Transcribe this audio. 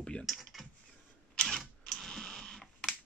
Probieren.